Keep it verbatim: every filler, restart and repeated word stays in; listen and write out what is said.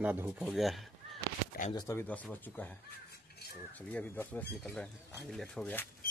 इतना धूप हो गया है, टाइम दोस्तों अभी दस बज चुका है। तो चलिए अभी दस बजे निकल रहे हैं, आज लेट हो गया।